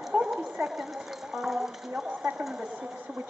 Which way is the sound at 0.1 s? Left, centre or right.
Centre.